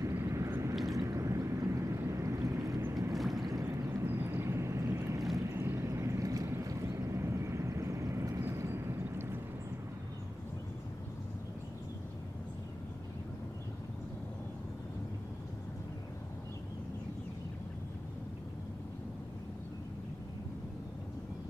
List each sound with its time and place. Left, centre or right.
0.0 s vehicle: right
0.8 s boat: right
3.2 s boat: centre
4.0 s boat: right
5.5 s vehicle: right